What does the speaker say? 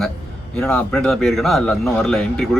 என்னடா பின்னாடி தான் போயிருக்கேன்னா, அதில் இன்னும் வரல, என்ட்ரி.